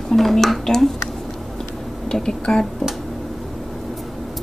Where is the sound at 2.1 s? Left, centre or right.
Centre.